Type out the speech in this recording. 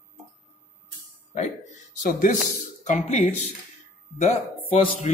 Right? So this completes the first